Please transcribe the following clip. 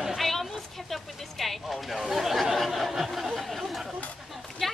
I almost kept up with this guy. Oh no. Yeah.